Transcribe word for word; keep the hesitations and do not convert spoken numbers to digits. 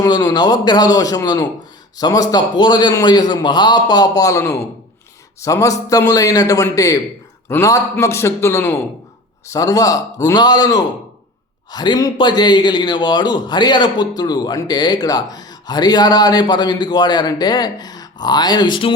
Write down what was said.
నవగ్రహ దోషములను, సమస్త పూర్వజన్మ చేసిన మహాపాపాలను, సమస్తములైనటువంటి రుణాత్మక శక్తులను, సర్వ రుణాలను హరింపజేయగలిగిన వాడు హరిహరపుత్రుడు. అంటే ఇక్కడ హరిహర అనే పదం ఎందుకు వాడారంటే ఆయన విష్ణు.